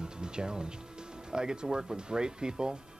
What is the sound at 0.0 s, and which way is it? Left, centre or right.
Music, right.